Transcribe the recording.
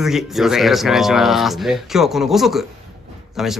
続きすいません、よろしくお願いします。ね。今日はこの5足試し